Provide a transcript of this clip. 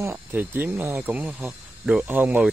Thì chiếm cũng được hơn 10.